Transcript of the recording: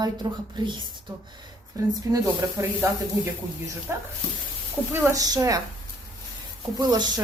Навіть трохи приїсти, то, в принципі, недобре переїдати будь-яку їжу, так? Купила ще.